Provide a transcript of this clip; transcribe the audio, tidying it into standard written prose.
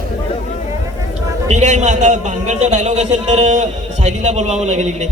ठीक आहे, मग आता भानगडचा डायलॉग असेल तर सायलीला बोलवावं लागेल इकडे.